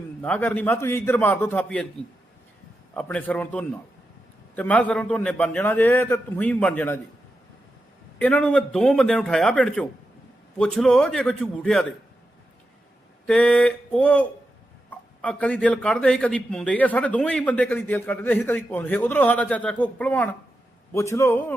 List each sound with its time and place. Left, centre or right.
0.2 s a man's voice: centre
2.9 s a man's voice: centre
8.2 s a man's voice: centre
13.2 s a man's voice: centre